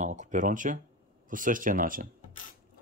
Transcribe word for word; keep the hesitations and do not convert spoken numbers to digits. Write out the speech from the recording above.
Малко пиронче по същия начин.